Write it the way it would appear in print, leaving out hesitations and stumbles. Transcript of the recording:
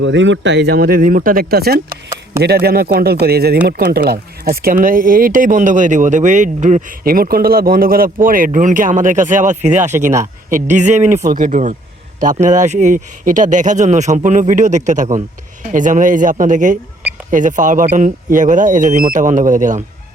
রিমোটটা, এই যে আমাদের রিমোটটা দেখতেছেন, যেটা দিয়ে আমরা কন্ট্রোল করি, এই যে রিমোট কন্ট্রোলার। আজকে আমরা এইটাই বন্ধ করে দিব। দেখবো এই রিমোট কন্ট্রোলার বন্ধ করার পরে ড্রোনকে আমাদের কাছে আবার ফিরে আসে কিনা, এই DJI mini 4K drone. তো আপনারা এটা দেখার জন্য সম্পূর্ণ ভিডিও দেখতে থাকুন। এই যে আমরা এই যে আপনাদেরকে এই যে পাওয়ার বাটন ইয়ে করা, এই যে রিমোটটা বন্ধ করে দিলাম।